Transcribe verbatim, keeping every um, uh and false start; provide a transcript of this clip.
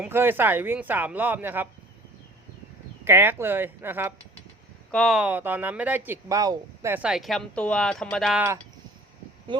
ผมเคยใส่วิ่งสามรอบเนี่ยครับ แก๊กเลยนะครับ ก็ตอนนั้นไม่ได้จิกเบ้า แต่ใส่แคมตัวธรรมดา